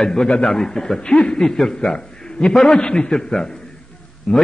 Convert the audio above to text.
Благодарные сердца, чистые сердца, непорочные сердца. Но